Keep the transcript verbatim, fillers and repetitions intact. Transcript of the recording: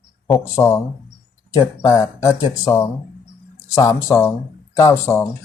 หกสอง เจ็ดแปดเอ่อเจ็ดสอง สามสอง เก้าสอง